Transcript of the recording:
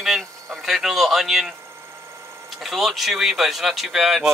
I'm taking a little onion. It's a little chewy, but it's not too bad.